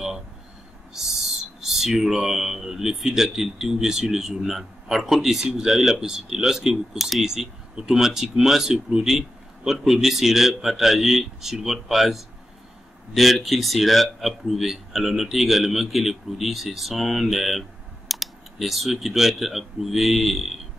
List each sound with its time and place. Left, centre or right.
1.0 s speech: centre